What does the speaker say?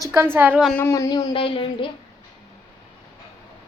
Chicken sir, అన్నం అన్నీ ఉండాయిలేండి.